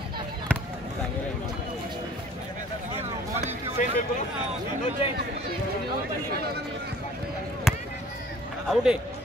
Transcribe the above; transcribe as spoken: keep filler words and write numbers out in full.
Out आहे.